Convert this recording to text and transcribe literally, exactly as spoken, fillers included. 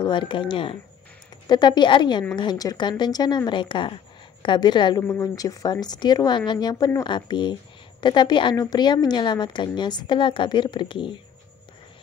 Keluarganya. Tetapi Aryan menghancurkan rencana mereka. Kabir lalu mengunci Vansh di ruangan yang penuh api, tetapi Anupriya menyelamatkannya setelah Kabir pergi.